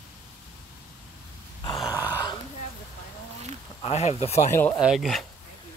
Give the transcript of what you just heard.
You have the final one? I have the final egg.